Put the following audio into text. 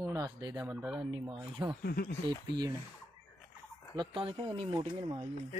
हून अस देखदे बंदा तां इन्नी मां सेपी न। लत्तां दिक्खेआं इन्नी मोटियां न मां।